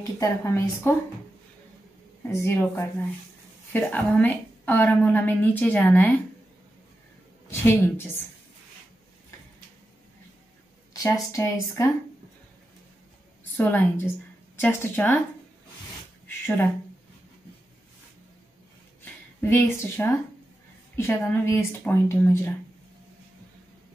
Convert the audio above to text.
की तरफ हमें इसको 0 करना है। फिर अब हमें आर्म होल हमें नीचे जाना है 6 इंचेस। चेस्ट है इसका 16 इंचेस, चेस्ट 4 16, waste 4, यह वेस्ट पॉइंट मुजरा।